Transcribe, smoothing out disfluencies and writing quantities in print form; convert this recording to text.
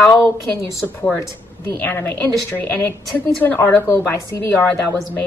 How can you support the anime industry? And it took me to an article by CBR that was made.